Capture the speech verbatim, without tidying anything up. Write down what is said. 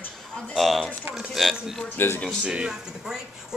Uh, that, as you can see.